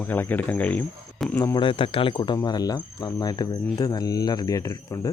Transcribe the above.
ഇളക്കിയെടുക്കാൻ കഴിയും. നമ്മുടെ തക്കാളി കൂട്ടന്മാരെല്ലാം നന്നായിട്ട് വെന്ത് നല്ല റെഡിയായിട്ടിരിപ്പുണ്ട്.